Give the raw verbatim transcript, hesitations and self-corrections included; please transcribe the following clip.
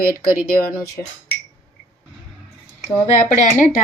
Add કરી દેવાનું છે. તો હવે આપણે આને